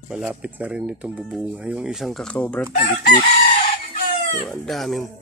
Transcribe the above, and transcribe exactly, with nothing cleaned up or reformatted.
Malapit na rin itong bubunga. Yung isang kakao, brad, ang liit. Pero ang daming.